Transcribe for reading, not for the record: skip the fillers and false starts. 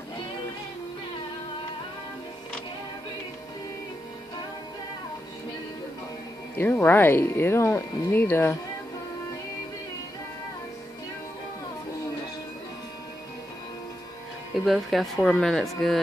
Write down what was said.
You're right. You don't, you need to. We both got 4 minutes good.